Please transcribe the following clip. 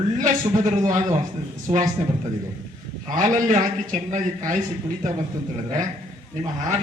ಒಳ್ಳೆ ಸುಮಧುರವಾದ ಸುವಾಸನೆ ಬರ್ತದೆ. ಇದು ಹಾಲಲ್ಲಿ ಹಾಕಿ ಚೆನ್ನಾಗಿ ಕಾಯಿಸಿ ಕುಡಿತಾ ಬಂತು ಅಂತ ಹೇಳಿದ್ರೆ ನಿಮ್ಮ ಹಾಲು.